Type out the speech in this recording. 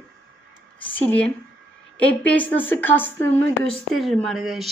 Sileyim. FPS nasıl kastığımı gösteririm arkadaşlar.